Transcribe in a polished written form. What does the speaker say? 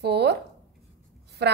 4.